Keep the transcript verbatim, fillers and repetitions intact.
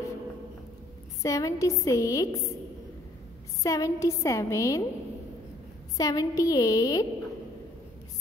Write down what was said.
seventy-six, seventy-seven, seventy-eight.